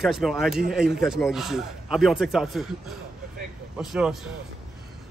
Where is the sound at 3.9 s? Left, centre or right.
Centre.